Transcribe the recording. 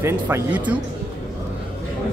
Event van YouTube.